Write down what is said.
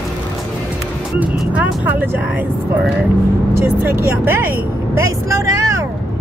I apologize for just taking y'all. Babe, slow down.